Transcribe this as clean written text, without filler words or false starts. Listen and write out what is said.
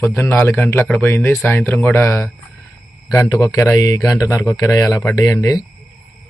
పొద్దున్న 4 గంటలు అక్కడ పోయింది. సాయంత్రం కూడా గంటకు ఒక కిరాయి, గంటన్నరకు ఒక కిరాయి అలా పడ్డాయండి.